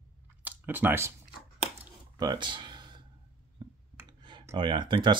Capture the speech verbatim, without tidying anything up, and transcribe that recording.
It's nice. But, oh yeah, I think that's